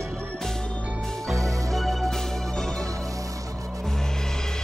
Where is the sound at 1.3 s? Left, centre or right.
Right.